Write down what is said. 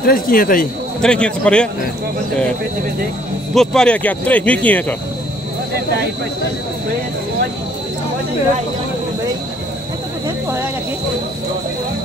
3.500 aí. 3.500 parelha? É. Duas parelhas aqui, ó. 3.500, ó. Pode ligar aí, R$200 aqui.